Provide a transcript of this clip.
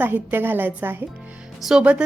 साहित्य घालायचं आहे. सोबतच.